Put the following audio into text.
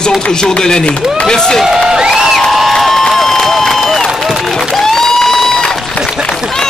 Autres jours de l'année. Merci.